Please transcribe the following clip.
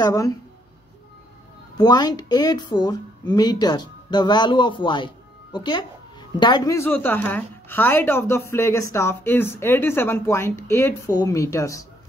7.84 meter, the value of y. Okay, that means होता है height of the flag staff is 87.84 meters.